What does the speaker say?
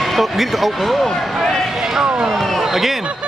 Oh, get it, oh. Oh. Again.